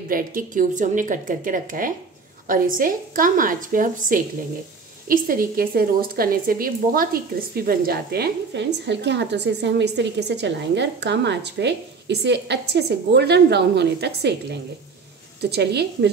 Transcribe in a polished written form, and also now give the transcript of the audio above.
Bread के cubes जो हमने कट करके रखा है और इसे कम आंच पे अब सेक लेंगे। इस तरीके से रोस्ट करने से भी बहुत ही क्रिस्पी बन जाते हैं। फ्रेंड्स, हल्के हाथों से इसे हम इस तरीके से चलाएंगे और कम आंच पे इसे अच्छे से गोल्डन ब्राउन होने तक सेक लेंगे। तो चलिए।